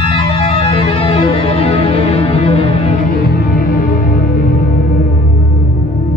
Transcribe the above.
(no speech)